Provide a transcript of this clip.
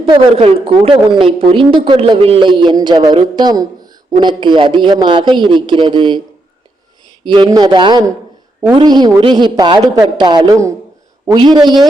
இருப்பவர்கள் கூட உன்னை புரிந்து கொள்ளவில்லை என்ற வருத்தம் உனக்கு அதிகமாக இருக்கிறது. என்னதான் உருகி உருகி பாடுபட்டாலும் உயிரையே